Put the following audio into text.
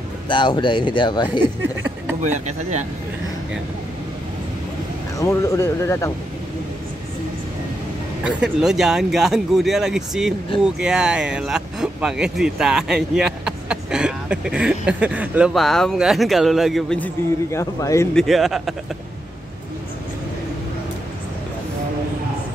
Tahu dah ini diapain. Gue bayar cash aja ya. Ya. Kamu udah datang. Lo jangan ganggu, dia lagi sibuk ya, elah pakai ditanya. Lo paham kan kalau lagi penyendiri ngapain dia?